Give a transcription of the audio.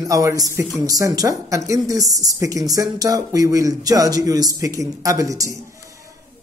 Our speaking center, and in this speaking center we will judge your speaking ability.